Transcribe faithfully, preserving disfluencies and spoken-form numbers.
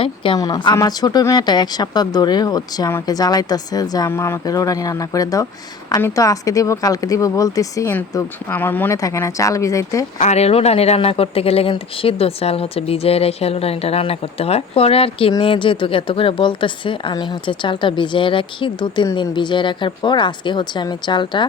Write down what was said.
কেমন আছে? আমার ছোট মেয়েটা এক সপ্তাহ ধরে হচ্ছে আমাকে জ্বালাইতেছে যে আম্মা আমাকে লোডানি রান্না করে দাও। আমি তো আজকে দিব কালকে দিব বলতেছি, কিন্তু আমার মনে থাকে না চাল ভিজাইতে। আর এই লোডানি রান্না করতে গেলে কিন্তু সিদ্ধ চাল হচ্ছে ভিজাই রেখে লোডানিটা রান্না করতে হয়। পরে আর কি মেয়ে যেহেতু এত করে বলতেছে, আমি হচ্ছে চালটা ভিজাই রাখি। দু তিন দিন ভিজাই রাখার পর আজকে হচ্ছে আমি চালটা।